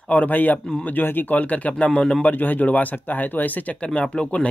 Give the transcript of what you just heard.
और भाई आप जो है कि कॉल करके अपना नंबर जो है जुड़वा सकता है। तो ऐसे चक्कर में आप लोग को नहीं।